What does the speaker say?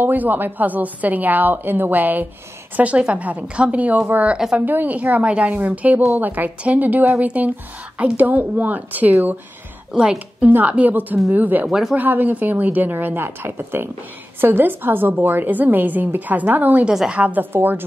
Always want my puzzles sitting out in the way, especially if I'm having company over. If I'm doing it here on my dining room table, like I tend to do everything, I don't want to like not be able to move it. What if we're having a family dinner and that type of thing? So this puzzle board is amazing because not only does it have the four